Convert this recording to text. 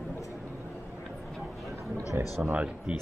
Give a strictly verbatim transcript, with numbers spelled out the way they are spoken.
Cioè sono altissimi.